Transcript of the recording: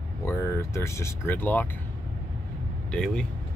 where there's just gridlock daily.